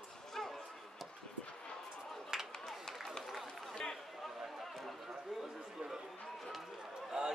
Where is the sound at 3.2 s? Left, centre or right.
Centre.